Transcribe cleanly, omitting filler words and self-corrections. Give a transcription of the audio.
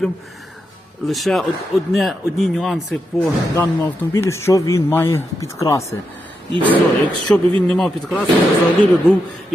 Лише одні нюанси по даному автомобілю, що він має підкраси. І все. Якщо б він не мав підкраси, то взагалі би був.